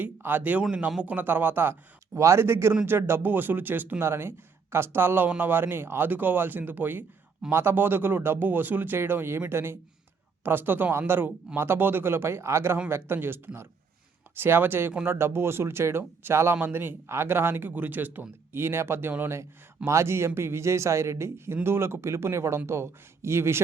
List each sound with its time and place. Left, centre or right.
0.0 s speech: right
0.7 s a man's voice: centre
1.1 s a man's voice: right